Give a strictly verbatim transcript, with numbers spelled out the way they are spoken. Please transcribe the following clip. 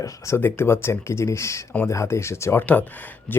So দেখতে পাচ্ছেন কি জিনিস আমাদের হাতে এসেছে, অর্থাৎ।